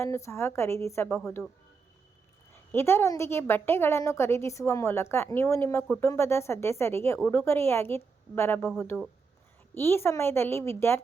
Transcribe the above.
ಸಹ ಖರೀದಿಸಬಹುದು. ಇದರೊಂದಿಗೆ ಬಟ್ಟೆಗಳನ್ನು ಖರೀದಿಸುವ ಮೂಲಕ ನೀವು ನಿಮ್ಮ ಕುಟುಂಬದ ಸದಸ್ಯರಿಗೆ ಉಡುಗೊರೆಯಾಗಿ ಬರಬಹುದು. ಈ ಸಮಯದಲ್ಲಿ ವಿದ್ಯಾರ್ಥಿ.